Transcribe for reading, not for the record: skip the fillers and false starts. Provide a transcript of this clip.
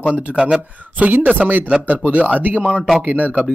உட்காந்துட்டு இருக்காங்க. ஸோ இந்த சமயத்தில் தற்போது அதிகமான டாக் என்ன இருக்கு அப்படின்னு.